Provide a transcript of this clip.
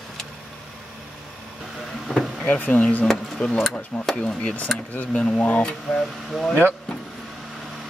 I got a feeling he's gonna put a lot of smart fuel in to get this thing, because it's been a while. Yep.